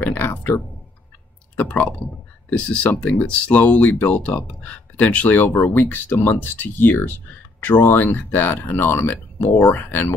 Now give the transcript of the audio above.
And after the problem. This is something that's slowly built up, potentially over weeks to months to years, drawing that inanimate more and more.